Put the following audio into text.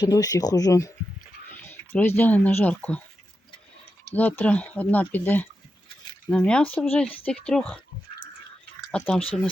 Досі хожу. Роздягнена, жарко. Завтра одна піде на м'ясо вже з цих трьох, а там ще в нас.